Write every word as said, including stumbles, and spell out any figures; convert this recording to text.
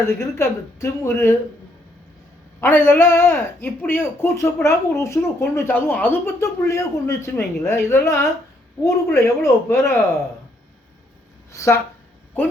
அதுக்கு இருக்க அந்த திமிரு. ஆனால் இதெல்லாம் இப்படியே கூச்சப்படாமல் ஒரு உசுரை கொண்டு வச்சு, அதுவும் அது பத்த புள்ளையாக கொண்டு வச்சுன்னு வைங்களேன், இதெல்லாம் ஊருக்குள்ளே எவ்வளோ பேரை ச.